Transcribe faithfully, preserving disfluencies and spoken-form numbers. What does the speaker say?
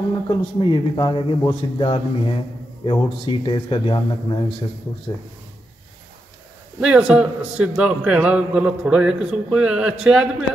हमने कल उसमें ये भी कहा गया कि बहुत सीधे आदमी है, ये हॉट सीट है, इसका ध्यान रखना है विशेष तौर से। नहीं, ऐसा सीधा कहना गलत थोड़ा है, किसी को कोई अच्छे आदमी है।